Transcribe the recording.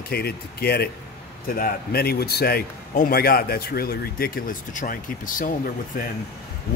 To get it to that. Many would say, oh my God, that's really ridiculous to try and keep a cylinder within.